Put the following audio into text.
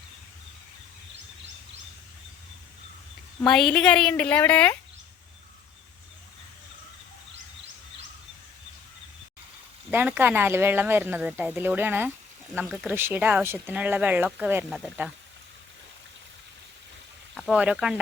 മയില് കരയുണ്ടില്ല അവിടെ. ഇതാണ് കനാല് വെള്ളം വരുന്നത് കേട്ടോ. ഇതിലൂടെയാണ് നമുക്ക് കൃഷിയുടെ ആവശ്യത്തിനുള്ള വെള്ളമൊക്കെ വരുന്നത് കേട്ടോ. അപ്പോൾ ഓരോ.